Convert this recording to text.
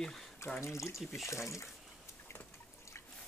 Камень, гибкий песчаник.